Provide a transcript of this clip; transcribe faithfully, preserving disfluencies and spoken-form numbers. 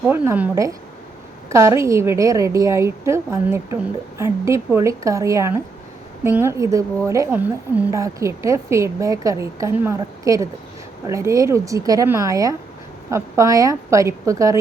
അപ്പോൾ നമ്മുടെ കറി ഇവിടെ റെഡിയായിട്ട് വന്നിട്ടുണ്ട്. അടിപൊളി കറിയാണ്. നിങ്ങൾ ഇതുപോലെ ഒന്ന് ഉണ്ടാക്കിയിട്ട് ഫീഡ്ബാക്ക് അറിയിക്കാൻ മറക്കരുത്. വളരെ രുചികരമായ പപ്പായ പരിപ്പ് കറി.